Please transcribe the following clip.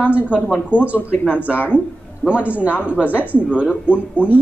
Fernsehen könnte man kurz und prägnant sagen, wenn man diesen Namen übersetzen würde, Uni.